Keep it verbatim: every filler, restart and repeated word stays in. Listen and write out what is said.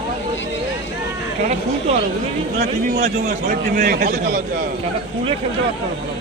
খেলাটা খুলতে পারো, বুঝলি? টিমই মনে হয় জমে সবাই টিমে গেছে। খেলাটা খুলে খেলতে পারতো না ভালো।